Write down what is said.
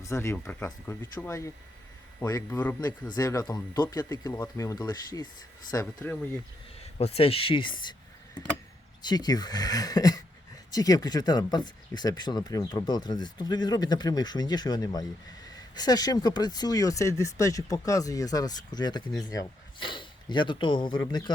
Взагалі він прекрасно відчуває. О, якби виробник заявляв там до 5 кВт, ми йому дали 6, все витримує. Оце 6 тіків. Тільки я включив тенор, бац, і все, пішло напряму, пробило транзистор. Тобто він робить напряму, якщо він є, що його немає. Все, шимка працює, оцей дисплейчик показує, зараз скажу, я так і не зняв. Я до того виробника.